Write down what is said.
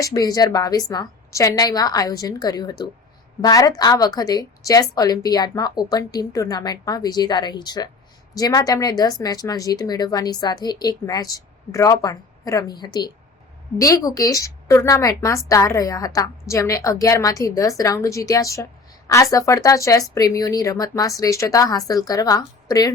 2022માં ચેન્નાઈમાં આયોજન કર્યું હતું. ભારત આ વખતે ચેસ ઓલિમ્પિયાડમાં ઓપન ટીમ ટુર્નામેન્ટમાં વિજેતા રહી છે, જેમાં તેમણે 10 મેચમાં જીત મેળવવાની સાથે એક મેચ ડ્રો પણ રમી હતી. ડી ગુકેશ ટુર્નામેન્ટમાં સ્ટાર રહ્યા હતા, જેમણે 11માંથી 10 રાઉન્ડ જીત્યા છે. આ સફળતા ચેસ પ્રેમીઓની રમતમાં શ્રેષ્ઠતા હાંસલ કરવા પ્રેરણા.